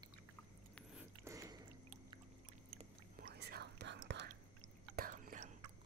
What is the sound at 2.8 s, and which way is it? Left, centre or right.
Whispering, right.